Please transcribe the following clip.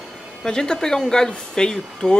Não adianta pegar um galho feio, torto.